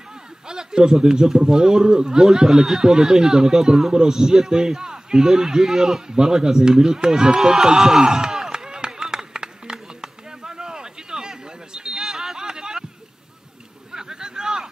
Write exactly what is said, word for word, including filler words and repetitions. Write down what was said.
Atención por favor, gol para el equipo de México, anotado por el número siete, Fidel Junior Barajas, en el minuto setenta y seis.